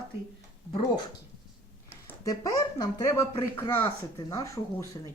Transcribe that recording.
Бровки. Тепер нам треба прикрасити нашу гусеницю.